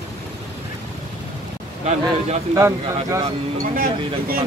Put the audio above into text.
Dan jelasin kehadiran diri dan.